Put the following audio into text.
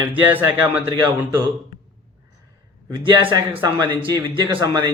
విద్యాశాఖ మంత్రిగా ఉంటూ విద్యాశాఖకు సంబంధించి, విద్యకు సంబంధించి.